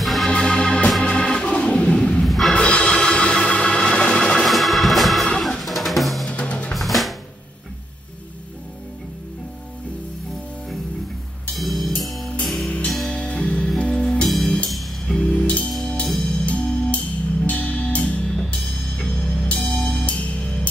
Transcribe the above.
(no speech)